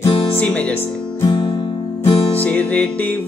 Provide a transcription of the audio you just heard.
सी major से। शिरडी।